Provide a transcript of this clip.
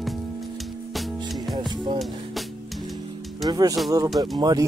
She has fun. River's a little bit muddy.